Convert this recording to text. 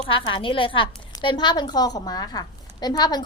กค้าขานี่เลยค่ะ เป็นผ้าพันคอของม้าค่ะ เป็นผ้าพัน